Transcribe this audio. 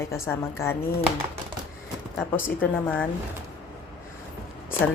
Kasamang kanin. Tapos ito naman,